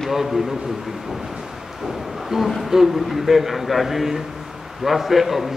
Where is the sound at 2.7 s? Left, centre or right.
Centre.